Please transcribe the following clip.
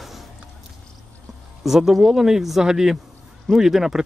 Задоволений взагалі. Ну, єдина